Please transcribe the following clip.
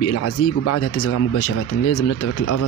بالعزيق وبعدها تزرع مباشرة. لازم نترك الأرض.